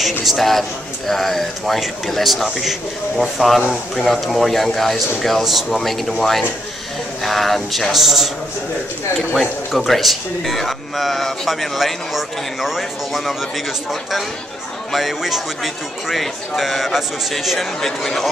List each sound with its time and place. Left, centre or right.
0.2 s speech: centre
9.3 s speech: centre
14.9 s speech: centre